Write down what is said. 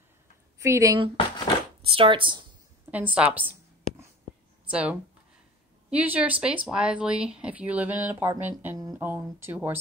Feeding starts and stops. So use your space wisely if you live in an apartment and own two horses.